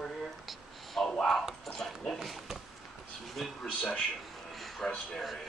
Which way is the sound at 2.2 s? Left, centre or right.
Centre.